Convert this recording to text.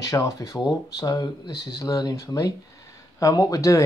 Shaft before, so this is learning for me. And what we're doing